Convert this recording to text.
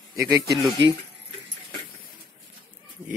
एक एक किलो की।